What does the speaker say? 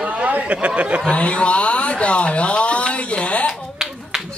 Hay quá, trời ơi, dễ.